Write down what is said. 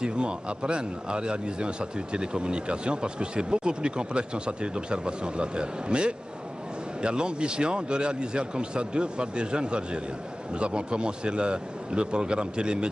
Apprennent à réaliser un satellite de télécommunication parce que c'est beaucoup plus complexe qu'un satellite d'observation de la Terre. Mais il y a l'ambition de réaliser Alcomsat 2 par des jeunes Algériens. Nous avons commencé le programme télémédecine.